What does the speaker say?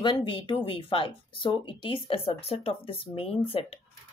V1, V2, V5. So it is a subset of this main set.